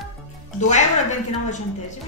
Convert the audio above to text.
2,29 euro.